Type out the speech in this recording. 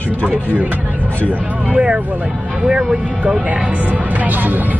Take you. See ya. Where will you go next? See ya.